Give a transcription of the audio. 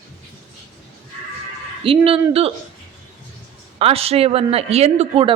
ಇನ್ನೊಂದು ಆಶ್ರಯವನ್ನು ಎಂದು ಕೂಡ.